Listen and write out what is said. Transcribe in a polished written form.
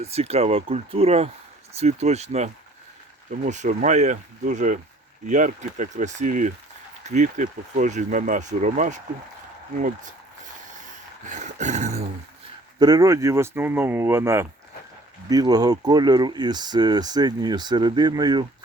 Цікава культура цвіточна, тому що має дуже яркі та красиві квіти, похожі на нашу ромашку. От. В природі в основному вона білого кольору із синьою серединою.